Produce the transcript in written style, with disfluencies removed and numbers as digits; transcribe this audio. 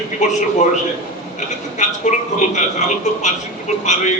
বছর বয়সে তাদের তো কাজ করার ক্ষমতা আছে। আমার তো 65 বছর পার হয়ে।